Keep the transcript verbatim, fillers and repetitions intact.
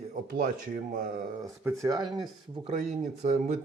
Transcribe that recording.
Оплачуємо спеціальність в Україні, це.